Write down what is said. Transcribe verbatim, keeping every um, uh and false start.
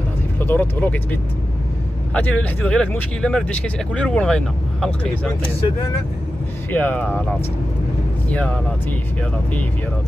لطيف. L'autoroute bloquée تبيد. هادي الحديد غير المشكل الا ما رديش كيس اكل يرون غينا. القيس القيس. يا لطيف يا لطيف يا لطيف يا لطيف.